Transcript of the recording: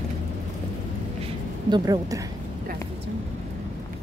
Доброе утро. Здравствуйте.